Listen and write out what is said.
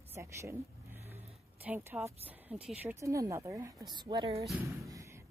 section, tank tops and t-shirts in another, the sweaters.